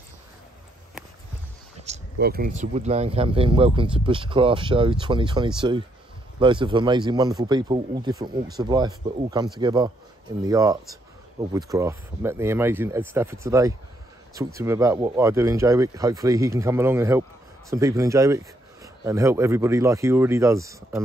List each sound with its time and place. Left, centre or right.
1.8 s speech: right; by 21.0 s centre